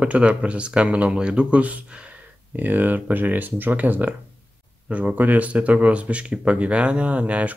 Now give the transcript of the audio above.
Čia dar prasiskambinom laidukus ir pažiūrėsim žvakes dar. Žvakutės tai tokios biškį pagyvenę, neaišku.